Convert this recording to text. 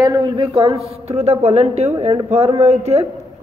Will be comes through the pollen tube and form with a.